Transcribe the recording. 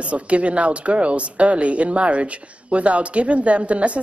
Of giving out girls early in marriage without giving them the necessary.